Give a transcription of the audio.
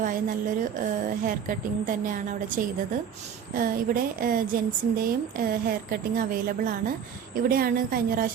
നല്ലൊരു hair cutting തന്നെയാണ് അവിടെ ചെയ്തത്. ഇവിടെ ജെൻസിന്റെയും hair cutting available ആണ്. ഇവിടെയാണ് കഴിഞ്ഞ പ്രാവശ്യം.